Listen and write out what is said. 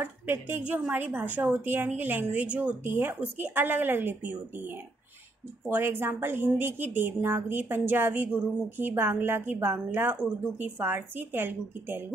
प्रत्येक जो हमारी भाषा होती है यानी कि लैंग्वेज जो होती है उसकी अलग अलग लिपि होती है। फॉर एग्जांपल हिंदी की देवनागरी, पंजाबी गुरुमुखी, बांग्ला की बांग्ला, उर्दू की फ़ारसी, तेलुगु की तेलुगु।